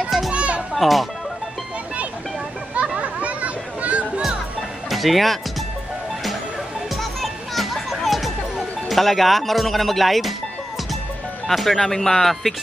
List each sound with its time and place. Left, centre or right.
0.3 s children playing: right
0.7 s speech: centre
3.0 s a sound: right
4.8 s speech: centre
7.0 s music: centre
8.8 s speech: centre
11.4 s speech: centre